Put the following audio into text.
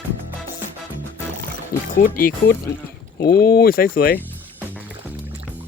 อีกคุดอีกคุด โอ้ยไซส์สวย